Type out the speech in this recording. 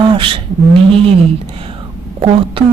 নীল, কত।